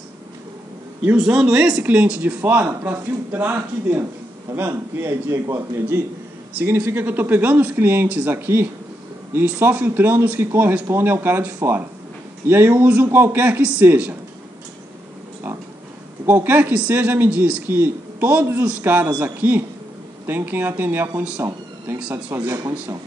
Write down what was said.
E usando esse cliente de fora para filtrar aqui dentro. Tá vendo? CliID é igual a CliID. Significa que eu estou pegando os clientes aqui e só filtrando os que correspondem ao cara de fora. E aí eu uso um qualquer que seja. Tá? O qualquer que seja me diz que todos os caras aqui têm que atender a condição, tem que satisfazer a condição.